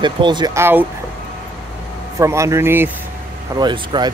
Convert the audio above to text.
It pulls you out from underneath. How do I describe